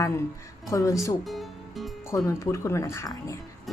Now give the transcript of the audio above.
นทร์ คนวันศุกร์ คนวันพุธ คนวันอังคารเนี่ย